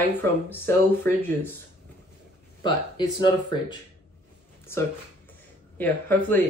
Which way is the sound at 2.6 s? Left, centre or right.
Centre.